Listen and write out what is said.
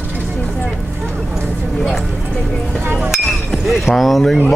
Pounding.